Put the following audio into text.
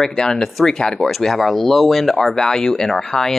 Break it down into three categories. We have our low end, our value, and our high